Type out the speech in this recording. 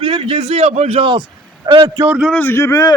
Bir gezi yapacağız. Evet, gördüğünüz gibi.